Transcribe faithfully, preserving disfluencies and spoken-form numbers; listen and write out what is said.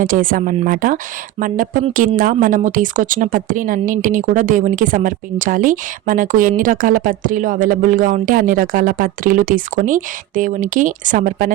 చేశామన్నమాట. మండపం కింద మనము తీసుకొచ్చిన పత్రినన్నింటినీ కూడా దేవునికి సమర్పించాలి. మనకు ఎన్ని రకాల పత్రిలు అవైలబుల్గా ఉంటే అన్ని రకాల పత్రిలు తీసుకొని దేవునికి సమర్పణ.